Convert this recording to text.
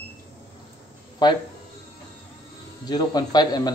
0.5 ml.